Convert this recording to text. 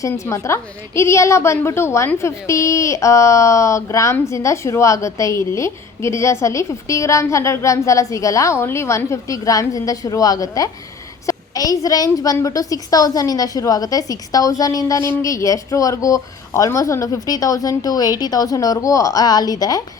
ಮಾತ್ರ. ಇದೆಲ್ಲ ಬಂದ್ಬಿಟ್ಟು 150 ಗ್ರಾಮ್ಸಿಂದ ಶುರು ಆಗುತ್ತೆ ಇಲ್ಲಿ ಗಿರಿಜಾಸಲ್ಲಿ. 50 ಗ್ರಾಮ್ಸ್, 100 ಗ್ರಾಮ್ಸ್ ಎಲ್ಲ ಸಿಗಲ್ಲ, ಓನ್ಲಿ 150 ಗ್ರಾಮ್ಸಿಂದ ಶುರು ಆಗುತ್ತೆ. So price range ಬಂದ್ಬಿಟ್ಟು 6,000ಯಿಂದ ಶುರು ಆಗುತ್ತೆ. 6,000ಯಿಂದ ನಿಮಗೆ ಎಷ್ಟರವರೆಗೂ, ಆಲ್ಮೋಸ್ಟ್ ಒಂದು 50,000 ಟು 80,000ವರೆಗೂ ಅಲ್ಲಿದೆ.